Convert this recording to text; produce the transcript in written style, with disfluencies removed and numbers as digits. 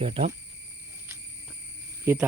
കേട്ടാം. ഈ.